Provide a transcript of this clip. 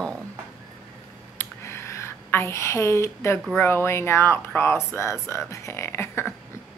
I hate the growing out process of hair.